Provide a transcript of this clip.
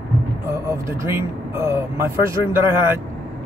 Of the dream, my first dream that I had.